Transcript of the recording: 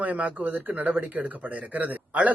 மயமாக்குவதற்கு நடவடிக்கை எடுக்கப்பட இருக்கிறது.